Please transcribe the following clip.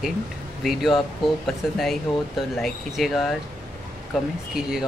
Video आपको पसंद आई हो तो लाइक कीजिएगा, कमेंट्स कीजिएगा।